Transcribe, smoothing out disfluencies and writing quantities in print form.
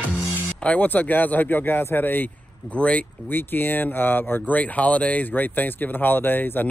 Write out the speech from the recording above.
All right, what's up, guys? I hope y'all guys had a great weekend or great holidays, great Thanksgiving holidays. I